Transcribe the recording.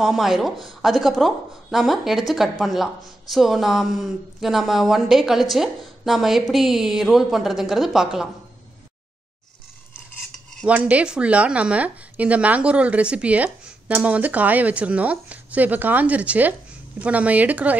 Form ஆயிரும். அதுக்கப்புறம் நம்ம எடுத்து கட் பண்ணலாம். ஸோ நம்ம ஒன் டே கழித்து நம்ம எப்படி ரோல் பண்ணுறதுங்கிறது பார்க்கலாம். ஒன் டே ஃபுல்லாக நம்ம இந்த மேங்கோ ரோல் ரெசிப்பியை நம்ம வந்து காய வச்சுருந்தோம். ஸோ இப்போ காஞ்சிருச்சு. இப்போ நம்ம எடுக்கிறோம்.